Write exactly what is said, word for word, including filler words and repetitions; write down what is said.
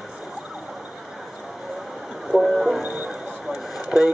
They